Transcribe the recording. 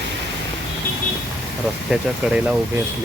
रस्त्याच्या कडेला उभे असलेले.